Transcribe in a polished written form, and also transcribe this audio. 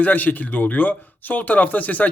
Benzer şekilde oluyor. Sol tarafta ses.